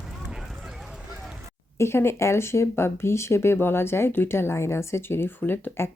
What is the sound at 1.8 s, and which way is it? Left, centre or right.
Speech, left.